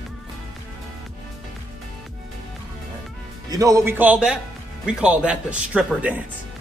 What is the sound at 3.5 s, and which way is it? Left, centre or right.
Speech, centre.